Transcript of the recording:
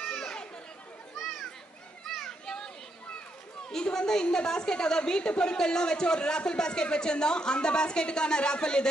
இது வந்து இந்த பாஸ்கெட், அதாவது வீட்டு பொருட்கள்லாம் வச்சு ஒரு ராஃபிள் பாஸ்கெட் வச்சிருந்தோம். அந்த பாஸ்கெட்டுக்கான ராஃபிள் இது.